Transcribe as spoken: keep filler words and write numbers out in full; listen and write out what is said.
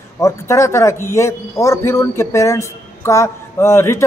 और तरह तरह की ये, और फिर उनके पेरेंट्स का रिटर्न।